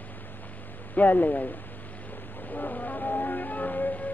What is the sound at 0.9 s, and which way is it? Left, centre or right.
Speech, left.